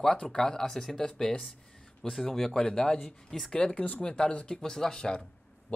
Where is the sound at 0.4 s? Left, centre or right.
Centre.